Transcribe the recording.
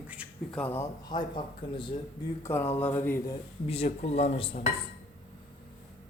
Küçük bir kanal. Hype hakkınızı büyük kanallara değil de bize kullanırsanız.